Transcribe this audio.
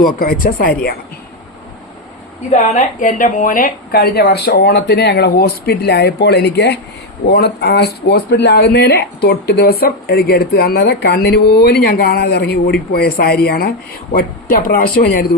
ഒക്കെ വെച്ച സാരിയാണ്. ഇതാണ് എൻ്റെ മോനെ കഴിഞ്ഞ വർഷം ഓണത്തിന് ഞങ്ങൾ ഹോസ്പിറ്റലായപ്പോൾ എനിക്ക് ഹോസ്പിറ്റലാകുന്നതിന് തൊട്ട് ദിവസം എനിക്ക് എടുത്ത് തന്നത്. കണ്ണിന് പോലും ഞാൻ കാണാതെ ഇറങ്ങി ഓടിപ്പോയ സാരിയാണ്. ഒറ്റ പ്രാവശ്യമേ ഞാനിത്.